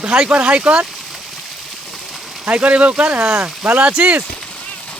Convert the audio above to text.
High কর, high কর, high কর, এভাবে কর। হ্যাঁ, ভালো আছিস?